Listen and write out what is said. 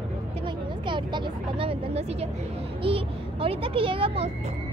¿Te imaginas que ahorita les están aventando así yo? Y ahorita que llegamos.